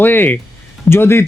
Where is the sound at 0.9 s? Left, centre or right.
Left.